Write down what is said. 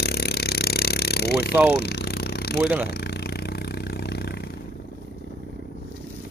1-0 1ហ្នឹង។